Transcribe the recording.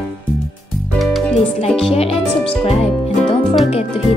Please like, share, and subscribe. And don't forget to hit